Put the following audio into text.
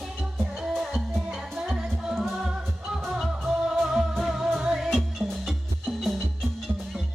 ของเธอแปลมาโอ้ โอ้โอ้ย